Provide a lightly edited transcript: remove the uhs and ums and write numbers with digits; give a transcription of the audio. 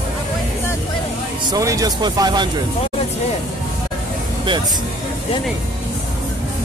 I'm going to the toilet. Sony just put 500. Toilet's here. Bits. Jenny.